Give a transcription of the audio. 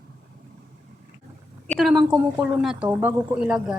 Ito naman kumukulo na to bago ko ilagay.